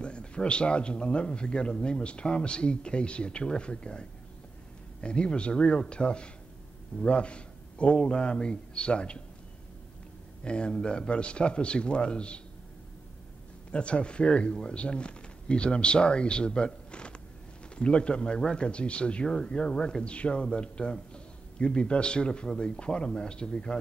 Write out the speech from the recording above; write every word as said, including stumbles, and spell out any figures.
The first sergeant, I'll never forget his name was Thomas E. Casey, a terrific guy. And he was a real tough, rough, old Army sergeant. And, uh, but as tough as he was, that's how fair he was. And he said, I'm sorry, he said, but he looked up my records. He says, your, your records show that uh, you'd be best suited for the quartermaster because